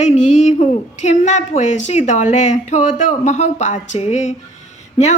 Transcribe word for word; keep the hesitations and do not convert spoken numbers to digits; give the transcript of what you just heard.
မည်ဟု ထင်မှတ်ဖွယ်ရှိသော်လည်း ထိုသို့မဟုတ်ပါချေ။ မြောက်။